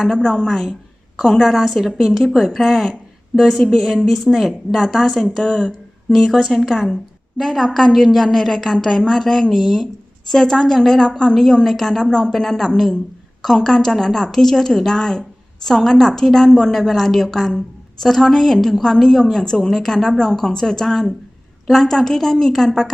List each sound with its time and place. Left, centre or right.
0.2 s a woman's voice: centre
1.5 s a woman's voice: centre
2.4 s a woman's voice: centre
3.3 s speech: left
3.8 s a woman's voice: centre
5.4 s a woman's voice: centre
6.1 s a woman's voice: centre
10.2 s a woman's voice: centre